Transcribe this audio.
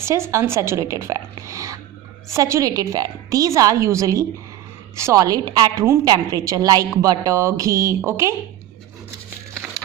Is unsaturated fat. Saturated fat. These are usually solid at room temperature like butter, ghee, okay.